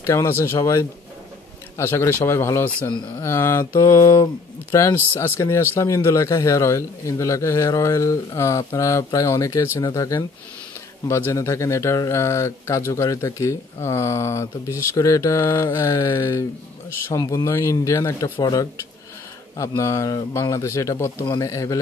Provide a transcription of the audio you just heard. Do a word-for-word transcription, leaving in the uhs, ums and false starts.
কেমন আছেন সবাই? আশা করি সবাই ভালো আছেন। তো ফ্রেন্ডস, আজকে নিয়ে আসলাম Indulekha hair oil. Indulekha hair oil আপনারা প্রায় অনেকে চিনে থাকেন বা জেনে থাকেন এটার কার্যকারিতা কি। তো বিশেষ করে এটা সম্পূর্ণ ইন্ডিয়ান একটা প্রোডাক্ট। আপনার বাংলাদেশে এটা বর্তমানে অ্যাভেলেবল।